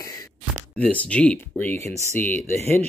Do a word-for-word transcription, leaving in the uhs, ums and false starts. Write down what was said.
This Jeep, where you can see the hinge.